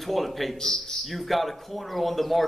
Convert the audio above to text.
Toilet paper. You've got a corner on the market.